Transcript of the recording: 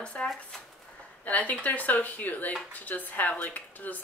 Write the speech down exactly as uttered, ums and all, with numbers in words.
Sacks. And I think they're so cute, like, to just have, like, to just